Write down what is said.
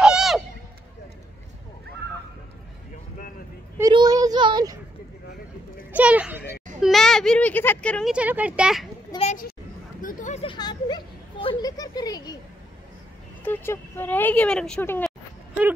Ruhi is on. चलो मैं अभी रूही के साथ करूंगी, चलो करते हैं। तू तो ऐसे हाथ में फोन लेकर करेगी। तू चुप रहेगी, मेरे को शूटिंग।